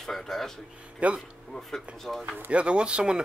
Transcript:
Fantastic. Yeah. I'm gonna flip them sides. Yeah, there was someone.